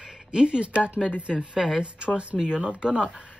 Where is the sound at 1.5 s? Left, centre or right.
Centre.